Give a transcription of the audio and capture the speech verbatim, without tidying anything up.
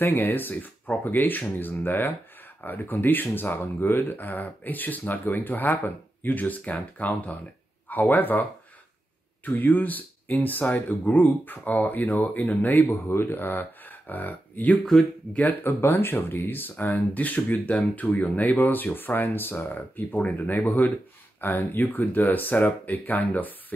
Thing is, if propagation isn't there, uh, the conditions aren't good, uh, it's just not going to happen. You just can't count on it. However, to use inside a group or, you know, in a neighborhood, uh, uh, you could get a bunch of these and distribute them to your neighbors, your friends, uh, people in the neighborhood, and you could uh, set up a kind of